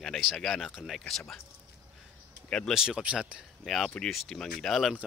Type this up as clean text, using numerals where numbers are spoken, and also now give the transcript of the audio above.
Nga naisagana ken naikasaba. God bless you, kabsat. Ni Apo Diyos ti mangidalan.